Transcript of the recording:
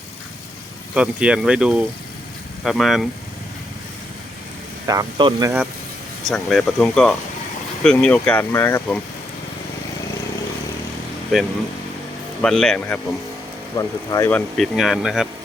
ต้นเทียนไว้ดู ประมาณ 3ต้นนะครับ ช่างเลปทุมก็เพิ่งมีโอกาสมาครับผม เป็น วันแรกนะครับผม วันสุดท้ายวันปิดงานนะครับ